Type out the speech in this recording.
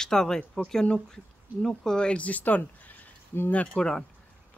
70, po kjo nuk ekziston në Kuran.